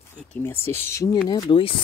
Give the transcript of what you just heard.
Aqui minha cestinha, né? Dois.